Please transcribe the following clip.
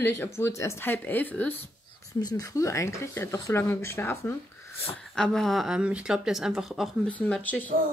Obwohl es erst 10:30 ist. Ist ein bisschen früh eigentlich. Er hat doch so lange geschlafen. Aber ich glaube, der ist einfach auch ein bisschen matschig.